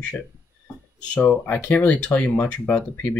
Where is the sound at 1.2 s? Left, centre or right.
Left.